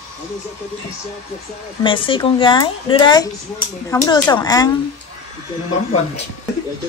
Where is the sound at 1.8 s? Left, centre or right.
Centre.